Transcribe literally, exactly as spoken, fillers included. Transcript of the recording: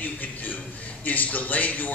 You could do is delay your